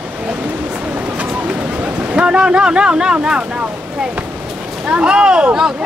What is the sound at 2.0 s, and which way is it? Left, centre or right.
Boat, right.